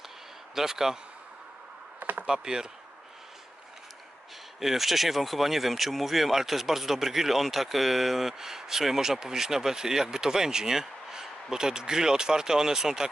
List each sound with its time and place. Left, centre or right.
0.6 s speech: centre
2.0 s chop: right
2.2 s speech: centre
4.6 s speech: centre